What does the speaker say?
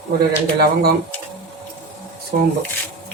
ஒரு 2 லவங்கம், சோம்பு.